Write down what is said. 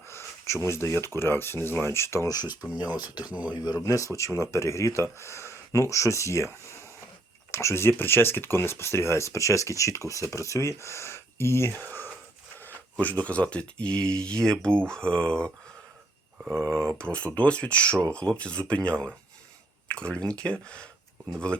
Чомусь дає таку реакцію. Не знаю, чи там щось помінялося в технології виробництва, чи вона перегріта. Ну, щось є. Щось є, при чеськи тако не спостерігається. При чеськи чітко все працює. І хочу доказати, і є був просто досвід, що хлопці зупиняли кролівники. Велика.